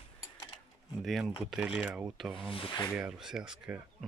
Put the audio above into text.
Din butelia auto în butelia rusească.